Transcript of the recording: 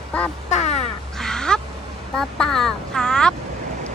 ป้าป้า ครับ ป้าป้า ครับ